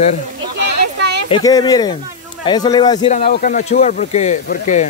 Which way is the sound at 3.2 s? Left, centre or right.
Left.